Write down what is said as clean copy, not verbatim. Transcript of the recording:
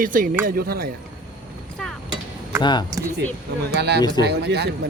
สี่นี่อายุเท่าไหร่อ่ะ 20 เหมือนกันแหละ 20 เหมือนกัน 20เหมือน